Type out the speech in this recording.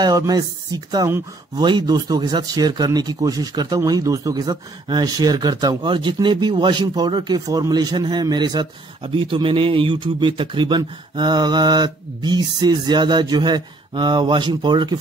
और मैं सीखता हूँ वही दोस्तों के साथ शेयर करने की कोशिश करता हूँ, वही दोस्तों के साथ शेयर करता हूँ। और जितने भी वॉशिंग पाउडर के फॉर्मुलेशन हैं मेरे साथ, अभी तो मैंने यूट्यूब में तकरीबन 20 से ज्यादा जो है वॉशिंग पाउडर के।